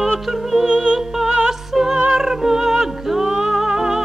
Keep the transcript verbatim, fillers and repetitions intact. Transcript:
Trupa sarmaga.